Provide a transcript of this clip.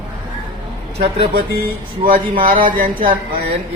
छत्रपती शिवाजी महाराज यांच्या.